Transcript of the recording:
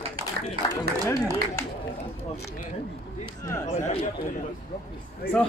So.